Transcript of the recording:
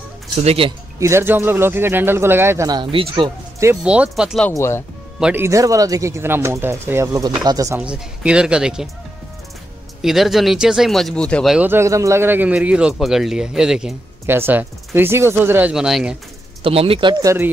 तो देखिए इधर जो हम लोग लौकी के डंडल को लगाए थे ना बीज को, तो ये बहुत पतला हुआ है, बट इधर वाला देखिए कितना मोटा है। चलिए आप लोग को दिखाते हैं सामने से। इधर का देखिए, इधर जो नीचे से ही मजबूत है भाई, वो तो एकदम लग रहा है कि मिर्गी रोग पकड़ लिया है। ये देखिए कैसा है। तो इसी को सोच रहे आज बनाएंगे। तो मम्मी कट कर रही है।